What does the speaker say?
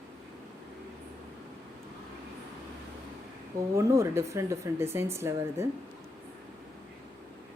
ஒவ்வொன்றும் ஒரு different different டிசைன்ஸில் வருது.